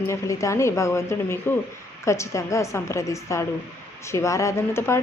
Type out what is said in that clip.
ఫలితాన్ని భగవంతుడు మీకు ఖచ్చితంగా సంప్రదిస్తాడు. శివారాధనతో పాటు.